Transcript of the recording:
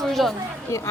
굴전.